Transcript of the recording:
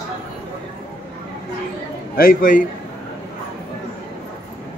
High five.